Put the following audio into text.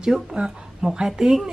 Trước 1-2 tiếng.